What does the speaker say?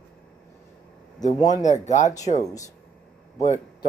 The one that God chose, but